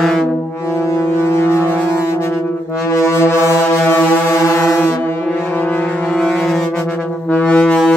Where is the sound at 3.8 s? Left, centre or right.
Left.